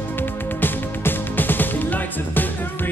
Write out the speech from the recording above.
He likes to think of.